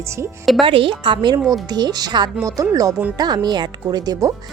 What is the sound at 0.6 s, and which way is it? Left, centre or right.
Speech, right.